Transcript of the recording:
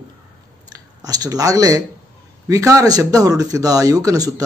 ಅಷ್ಟರಲ್ಲಾಗಲೇ ವಿಕಾರ ಶಬ್ದ ಹೊರಡುತ್ತಿದ್ದ ಆ ಯುವಕನ ಸುತ್ತ.